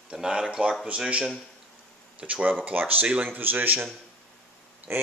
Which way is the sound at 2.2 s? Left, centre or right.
Right.